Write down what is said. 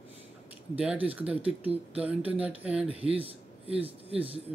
that is connected to the internet and his is